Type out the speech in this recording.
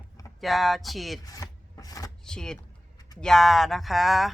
จะฉีดยานะคะ